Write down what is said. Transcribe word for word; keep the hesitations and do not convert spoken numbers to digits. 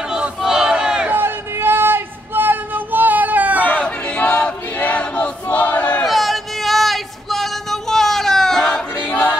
Animal slaughter! Blood in the ice, blood in the water! Profiting off the animal slaughter! Blood in the ice, blood in the water! Profiting off.